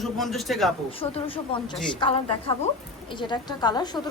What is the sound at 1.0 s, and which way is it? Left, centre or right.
A woman's voice, centre.